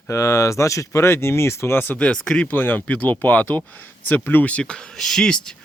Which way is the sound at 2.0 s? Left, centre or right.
Centre.